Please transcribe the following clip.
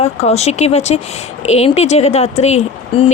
కౌశికి వచ్చి, ఏంటి జగదాత్రి?